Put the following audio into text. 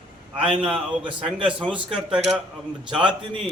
ఆయన ఒక సంఘ సంస్కర్తగా జాతిని.